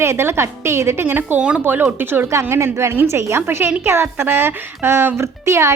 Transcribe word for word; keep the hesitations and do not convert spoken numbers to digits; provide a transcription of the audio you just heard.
ഇതൾ cut ചെയ്തിട്ട് ഇങ്ങനെ cone പോലെ ഒട്ടിച്ചു കൊടുക്കുക, അങ്ങനെ എന്ത് വേണമെങ്കിലും ചെയ്യാം. പക്ഷേ എനിക്കത് അത്ര വൃത്തിയായി.